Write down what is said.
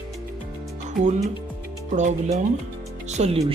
Full problem solution.